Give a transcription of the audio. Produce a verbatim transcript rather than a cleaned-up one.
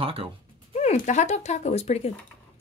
Taco. Mm, the hot dog taco is pretty good.